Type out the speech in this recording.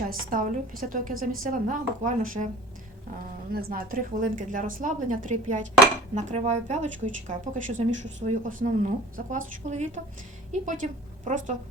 Ставлю після того, як я замісила, на буквально ще, не знаю, 3 хвилинки для розслаблення, 3-5, накриваю пялочкою і чекаю. Поки що замішу свою основну заквасочку левіто і потім просто.